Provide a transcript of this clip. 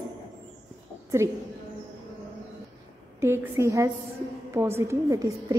3. Take C as positive, that is 3.